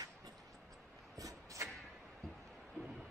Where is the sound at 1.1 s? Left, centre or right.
Right.